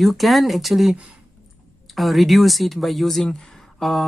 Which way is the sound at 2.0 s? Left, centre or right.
Centre.